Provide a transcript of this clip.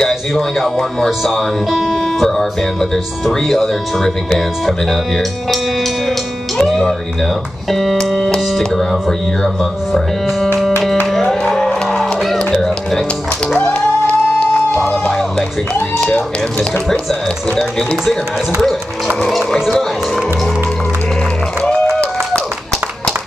Guys, we've only got one more song for our band, but there's three other terrific bands coming up here, as you already know. Stick around for You're Among Friends. They're up next. Followed by Electric Freak Show and Mr. Princess with our new lead singer, Madison Pruitt. Make some noise.